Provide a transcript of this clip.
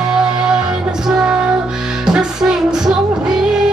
Na so na sing sung ni.